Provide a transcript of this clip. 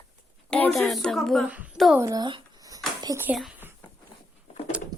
Evet Arda, bu. Doğru. Peki.